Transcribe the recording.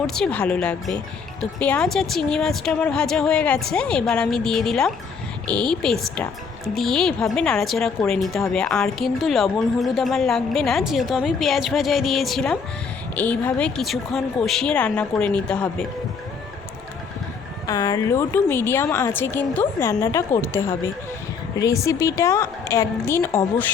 করছি ভালো লাগবে। তো পেঁয়াজ আর চিংড়ি মাছটা আমার ভাজা হয়ে গেছে। এবার আমি দিয়ে দিলাম এই পেস্টটা, দিয়ে এভাবে নাড়াচাড়া করে নিতে হবে। আর কিন্তু লবণ হলুদ আমার লাগবে না, যেহেতু আমি পেঁয়াজ ভাজায় দিয়েছিলাম। এইভাবে কিছুক্ষণ কষিয়ে রান্না করে নিতে হবে। আর low to medium আছে কিন্তু রান্নাটা করতে হবে। রেসিপিটা একদিন অবশ্যই।